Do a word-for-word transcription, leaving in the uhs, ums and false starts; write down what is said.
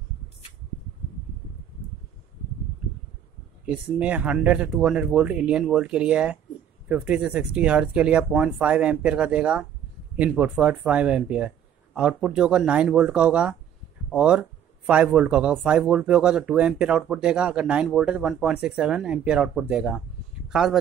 इसमें हंड्रेड से two hundred volt Indian volt के लिए है, फिफ्टी से सिक्सटी हर्ट्ज़ के लिए point five ampere का देगा input, point five ampere. Output जो होगा नाइन वोल्ट का होगा और फाइव वोल्ट का होगा। फाइव वोल्ट पे होगा तो two ampere output देगा, अगर नाइन वोल्ट है तो one point six seven ampere output देगा। खास बात।